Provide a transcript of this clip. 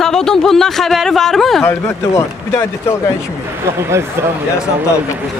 Zavodun bundan xəbəri varmı? Əlbəttə var. Bir dənə detal dəyişmir.